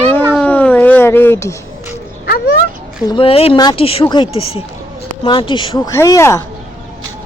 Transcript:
এই রেডি। এই মাটি শুকাইতেছে, মাটি শুকাইয়া।